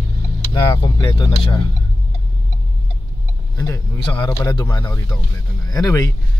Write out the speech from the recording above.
Na kompleto na siya. Hindi, nung isang araw pala dumaan ako dito, kompleto na. Anyway,